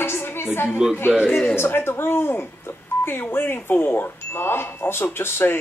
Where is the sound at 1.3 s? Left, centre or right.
Left.